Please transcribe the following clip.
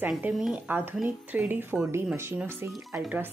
Centre में आधुनिक 3D 4D मशीनों से अल्ट्रा।